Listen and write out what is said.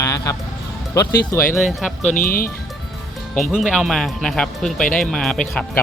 ครับ รถสวยๆเลยครับ ตัวนี้ ผมเพิ่งไปเอามานะครับ เพิ่งไปได้มาไปขับกับ